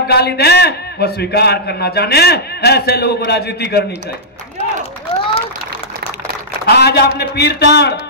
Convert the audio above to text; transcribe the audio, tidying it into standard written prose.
गाली दें, वह स्वीकार करना जाने, ऐसे लोगों को राजनीति करनी चाहिए। आज आपने पीरटांड,